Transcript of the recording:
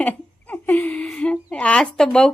આજ તો બહુ.